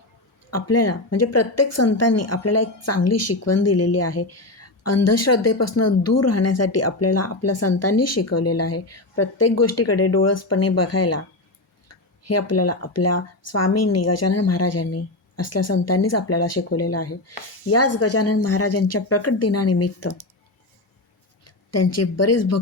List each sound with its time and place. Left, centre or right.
0.5 s speech: left
12.3 s speech: left
21.4 s speech: left